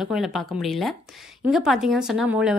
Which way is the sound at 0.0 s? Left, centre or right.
Centre.